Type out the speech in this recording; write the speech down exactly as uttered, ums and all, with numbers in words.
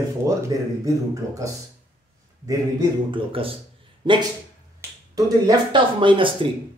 Therefore, there will be root locus. There will be root locus. Next, to the left of minus three.